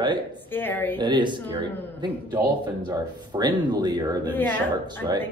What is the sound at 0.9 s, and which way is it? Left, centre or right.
Speech, centre.